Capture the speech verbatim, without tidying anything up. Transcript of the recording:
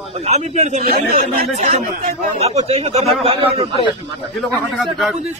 హామీ ఇవ్వండి సార్, మేము వెళ్ళిపోతాం. మాకు చేసిన ధర్నా.